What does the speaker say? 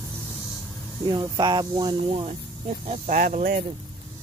You know, 5'11", 5'11".